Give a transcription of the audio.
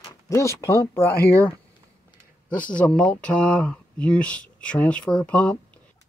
This pump right here, this is a multi-use transfer pump.